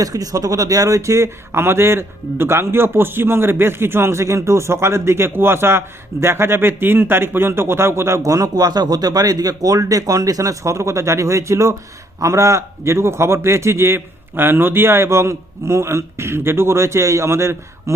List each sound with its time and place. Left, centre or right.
0.0 s speech: right